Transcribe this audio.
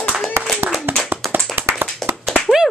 Woo!